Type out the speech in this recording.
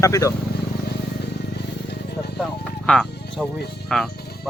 આપી દો. 97 26.